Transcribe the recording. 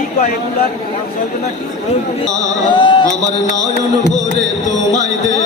আমার নয়ন ভরে তোমায়।